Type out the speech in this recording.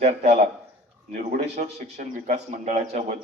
विद्यार्थ्याला निरगुडेश्वर शिक्षण विकास मंडळाच्या वतीने.